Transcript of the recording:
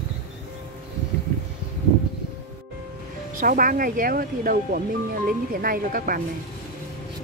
Sau 3 ngày gieo thì đậu của mình lên như thế này rồi các bạn này.